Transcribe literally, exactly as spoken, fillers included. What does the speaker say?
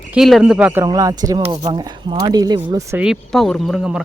கீழேருந்து பார்க்குறவங்களாம் ஆச்சரியமாக பார்ப்பாங்க, மாடியில் இவ்வளோ செழிப்பாக ஒரு முருங்கை மரம்.